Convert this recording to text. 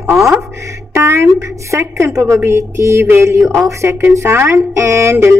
Off time second probability value of second son and the